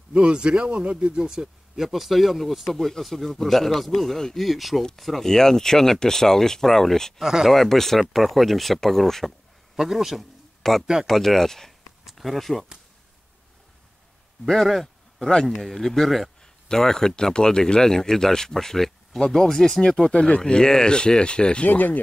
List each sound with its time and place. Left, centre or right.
0.1 s speech: centre
1.9 s speech: centre
7.2 s speech: centre
7.5 s speech: centre
9.8 s speech: centre
10.6 s speech: centre
14.4 s speech: centre
21.6 s speech: left